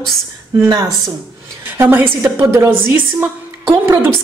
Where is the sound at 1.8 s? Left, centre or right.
Right.